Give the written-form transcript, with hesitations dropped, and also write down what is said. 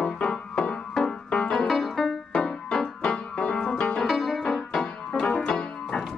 (no speech)